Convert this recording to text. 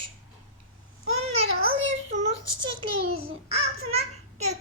Onları alıyorsunuz, çiçeklerinizin altına.